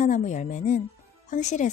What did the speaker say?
나무 열매는 황실에서.